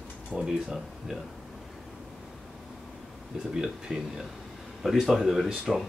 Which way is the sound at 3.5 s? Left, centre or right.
Centre.